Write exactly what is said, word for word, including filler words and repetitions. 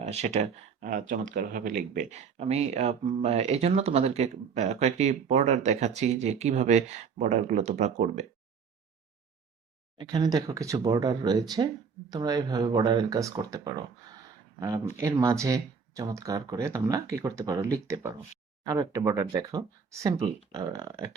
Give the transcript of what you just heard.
সেটা চমৎকারভাবে লিখবে। আমি এই জন্য তোমাদেরকে কয়েকটি বর্ডার দেখাচ্ছি যে কিভাবে বর্ডারগুলো তোমরা করবে। এখানে দেখো কিছু বর্ডার রয়েছে, তোমরা এইভাবে বর্ডারের কাজ করতে পারো। এর মাঝে চমৎকার করে তোমরা কি করতে পারো, লিখতে পারো। আরও একটা বর্ডার দেখো, সিম্পল একটা।